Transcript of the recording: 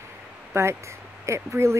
But it really